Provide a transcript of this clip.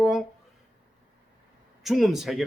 중음 3개.